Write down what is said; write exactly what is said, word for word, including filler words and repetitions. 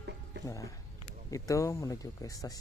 Nah, itu menuju ke stasiun.